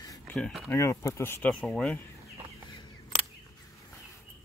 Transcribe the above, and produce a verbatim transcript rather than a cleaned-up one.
Okay, I gotta put this stuff away.